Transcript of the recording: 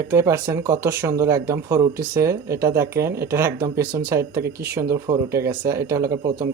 দেখতেই পারছেন কত সুন্দর একদম ফোর উঠেছে। এটা দেখেন, এটার একদম পেছন সাইড থেকে কি সুন্দর ফোর উঠে গেছে। এটা হলো প্রথম।